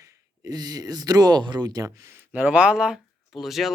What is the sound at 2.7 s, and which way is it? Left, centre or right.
Speech, centre.